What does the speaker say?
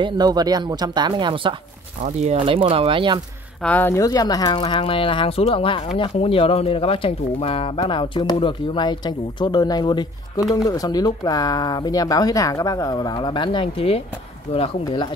Nâu và đen 180.000 một sợi. Đó thì lấy màu nào với anh em. Nhớ cho em là hàng này là hàng số lượng có hạn nhá, không có nhiều đâu, nên là các bác tranh thủ mà bác nào chưa mua được thì hôm nay tranh thủ chốt đơn nhanh luôn đi. Cứ lưỡng lự xong đến lúc là bên em báo hết hàng, các bác bảo là bán nhanh thế rồi là không để lại.